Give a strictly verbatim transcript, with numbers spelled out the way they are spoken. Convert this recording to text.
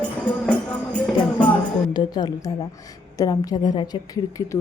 त्यांचा मग गोंधळ चालू झाला. तर आमच्या घराच्या खिडकीतून.